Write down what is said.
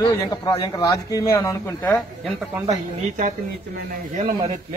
ఇంకా రాజకీయమే అని అనుకుంటే ఇంతకుండా నీచాతి నీచమైన హీనం మరట్లేదు.